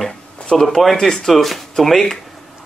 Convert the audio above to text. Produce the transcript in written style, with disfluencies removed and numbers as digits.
So the point is to make